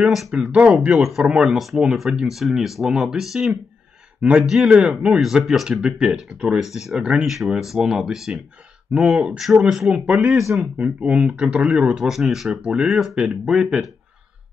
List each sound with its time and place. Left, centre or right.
0.3 s speech: centre
0.9 s speech: centre
1.3 s speech: centre
1.6 s speech: centre
7.0 s speech: centre
7.2 s speech: centre
9.9 s speech: centre
12.0 s speech: centre
12.4 s speech: centre